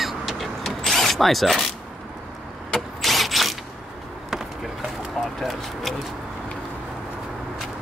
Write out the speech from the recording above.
It's nice out. Get a couple pop tabs for those.